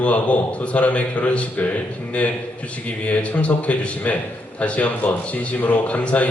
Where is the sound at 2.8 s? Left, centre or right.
Left.